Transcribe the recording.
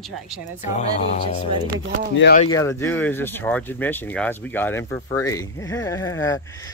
Attraction. It's already just ready to go. Yeah, all you got to do is just charge admission, guys. We got in for free.